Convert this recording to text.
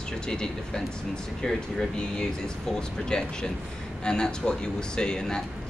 Strategic Defence and Security Review use is force projection, and that's what you will see, and that